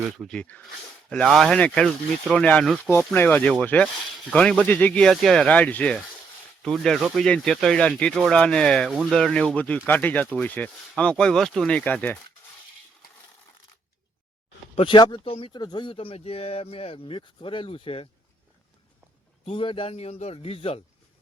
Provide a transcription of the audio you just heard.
સુધી. એટલે આ છે ને ખેડૂત મિત્રોને આ નુસ્ખો અપનાવ્યા જેવો છે. ઘણી બધી જગ્યાએ અત્યારે રાઈડ છે, તુરદાળ સોંપી જાય ને તેતરડા ને ટીટોડા ને ઉંદર ને એવું બધું કાઢી જતું હોય છે. આમાં કોઈ વસ્તુ નહીં કાઢે. પછી આપણે તો મિત્રો જોયું તમે જે મેં મિક્સ કરેલું છે તુવેરદાળની અંદર ડીઝલ.